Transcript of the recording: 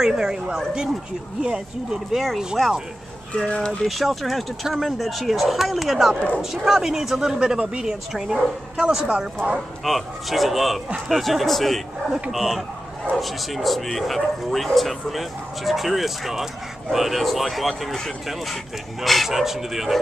Very well, didn't you? Yes, you did very well. The shelter has determined that she is highly adoptable. She probably needs a little bit of obedience training. Tell us about her, Paul. Oh, she's a love, as you can see. Look at that. She seems to have a great temperament. She's a curious dog, but as like walking her through the kennel, she paid no attention to the other